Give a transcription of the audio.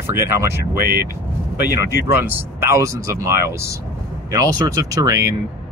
Forget how much it weighed, but you know, dude runs thousands of miles in all sorts of terrain.